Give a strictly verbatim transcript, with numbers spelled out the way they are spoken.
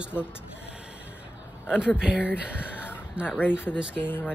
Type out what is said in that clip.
Looked unprepared, not ready for this game. I